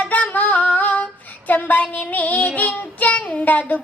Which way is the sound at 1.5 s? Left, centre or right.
Left.